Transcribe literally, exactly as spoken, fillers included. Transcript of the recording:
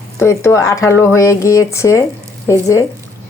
তো এই তো আঠালো হয়ে গিয়েছে, এই যে।